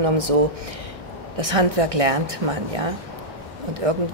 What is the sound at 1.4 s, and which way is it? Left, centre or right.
A woman's voice, right.